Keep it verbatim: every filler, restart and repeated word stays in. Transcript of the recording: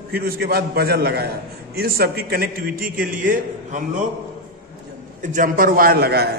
फिर उसके बाद बजर लगाया। इन सब की कनेक्टिविटी के लिए हम लोग जंपर वायर लगाया।